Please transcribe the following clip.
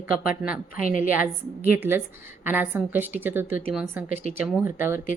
कपाट ना फायनली आज घेतलंच. आणि आज संकष्टी चतुर्थी होती, मग संकष्टीच्या मुहूर्तावरती.